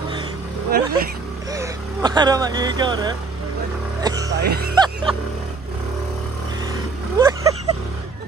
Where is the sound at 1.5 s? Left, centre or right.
Centre.